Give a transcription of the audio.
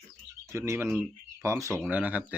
ชุดนี้มันพร้อมส่งแล้วนะครับแต่